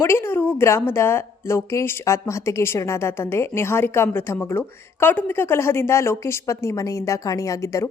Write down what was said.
ಮುಡಿಯನೂರು ಗ್ರಾಮದ ಲೋಕೇಶ್ ಆತ್ಮಹತ್ಯೆಗೆ ಶರಣಾದ ತಂದೆ, ನಿಹಾರಿಕಾ ಮೃತ ಮಗಳು. ಕೌಟುಂಬಿಕ ಕಲಹದಿಂದ ಲೋಕೇಶ್ ಪತ್ನಿ ಮನೆಯಿಂದ ಕಾಣೆಯಾಗಿದ್ದರು.